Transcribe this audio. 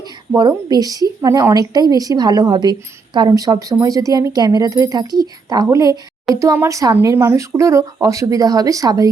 বরং বেশি, মানে অনেকটাই বেশি ভালো হবে। কারণ সব সময় যদি আমি ক্যামেরা ধরে থাকি তাহলে হয়তো আমার সামনের মানুষগুলোরও অসুবিধা হবে স্বাভাবিক।